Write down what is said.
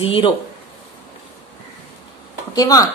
0. ஓகேவா?